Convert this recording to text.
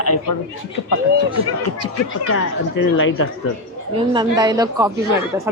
IPhone ಚಿಕ್ಕ ಪಕ್ಕ ಚಿಕ್ಕ ಪಕ್ಕ ಚಿಕ್ಕ ಪಕ್ಕ ಅಂತೇಳಿ ಲೈಟ್ ಆಗ್ತದೆ. ಇವನು ನನ್ನ ಡೈಲಾಗ್ ಕಾಪಿ ಮಾಡಿದ.